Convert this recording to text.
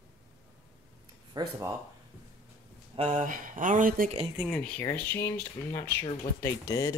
First of all, I don't really think anything in here has changed. I'm not sure what they did.